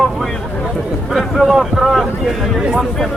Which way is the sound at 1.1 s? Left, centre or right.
Centre.